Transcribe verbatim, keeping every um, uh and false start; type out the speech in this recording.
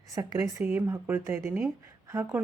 ಸಕ್ಕರೆ ಸೇಮ್ ಹಾಕ್ಕೊಳ್ತಾ ಇದ್ದೀನಿ. ಹಾಕ್ಕೊಂಡು.